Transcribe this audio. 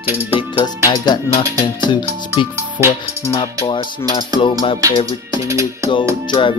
Because I got nothing to speak for. My bars, my flow, my everything you go drive.